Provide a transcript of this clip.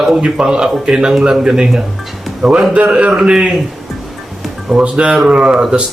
Akong gipang ako kinanglan ganiha. I went there early. I was there at the